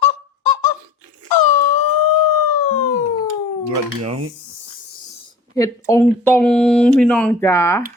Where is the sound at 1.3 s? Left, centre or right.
Left.